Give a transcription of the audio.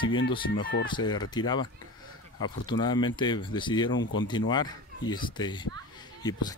Viendo si mejor se retiraban. Afortunadamente decidieron continuar y pues.